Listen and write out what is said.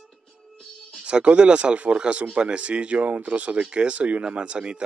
Sacó de las alforjas un panecillo, un trozo de queso y una manzanita.